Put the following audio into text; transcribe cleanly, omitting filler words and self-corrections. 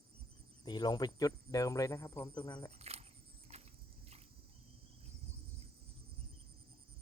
ตีลงไปจุดเดิมเลยนะครับผมตรงนั้นแหละ